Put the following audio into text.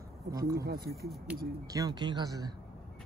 नहीं खा सकते जी। क्यों नहीं खा सकते?